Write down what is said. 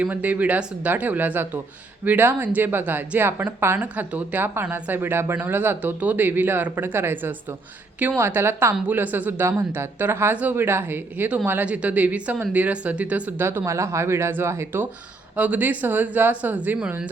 मध्ये विडासुद्धा ठेवला जातो. विडा म्हणजे बघा, जे आपण पान खातो त्या पानाचा विडा बनवला जातो, तो देवीला अर्पण करायचा असतो किंवा त्याला तांबूल असं सुद्धा म्हणतात. तर हा जो विडा आहे हे तुम्हाला जिथं देवीचं मंदिर असतं तिथं सुद्धा तुम्हाला हा विडा जो आहे तो अगदी सहजासहजी मिळून.